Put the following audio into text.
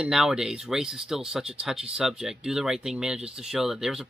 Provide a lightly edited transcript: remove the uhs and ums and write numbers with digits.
Nowadays, race is still such a touchy subject. Do the Right Thing manages to show that there's a